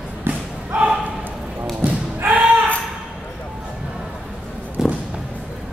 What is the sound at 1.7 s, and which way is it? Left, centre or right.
Slam, right.